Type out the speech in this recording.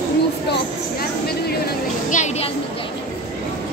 Roof top यार, मैं तो वीडियो बनाने लगी, आइडियाज मिल जाएंगे।